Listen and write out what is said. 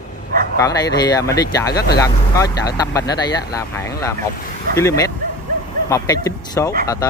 Còn ở đây thì mình đi chợ rất là gần, có chợ Tâm Bình ở đây á, là khoảng là 1 km, 1 cây 9 số là tới.